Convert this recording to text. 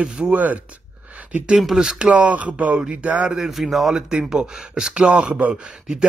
Woord. Die tempel is klaar gebou, die derde en finale tempel is klaar gebou. Die